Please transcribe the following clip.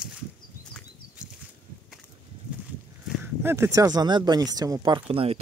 Знаєте, ця занедбаність в цьому парку навіть.